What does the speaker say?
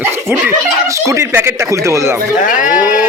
স্কুটির প্যাকেটটা খুলতে বললাম।